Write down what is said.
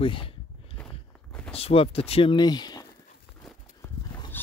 We swept the chimney.